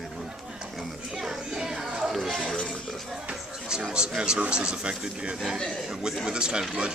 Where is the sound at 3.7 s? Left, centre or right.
Centre.